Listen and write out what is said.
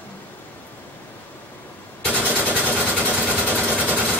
(no speech)